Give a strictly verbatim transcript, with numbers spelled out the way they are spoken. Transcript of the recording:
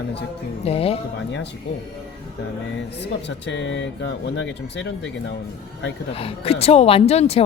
제품도 네. 많이 하시고, 그다음에 스밥 자체가 워낙에 좀 세련되게 나온 바이크다 보니까 그쵸, 완전 제.